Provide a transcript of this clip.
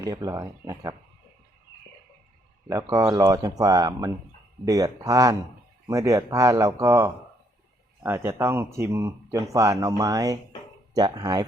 เรียบร้อยนะครับ แล้วก็รอจนฝ่ามันเดือดพล่าน เมื่อเดือดพล่านเราก็ อาจจะต้องชิมจนฝ่าหน่อไม้ จะหาย